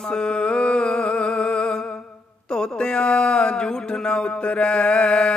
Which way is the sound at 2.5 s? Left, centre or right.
Centre.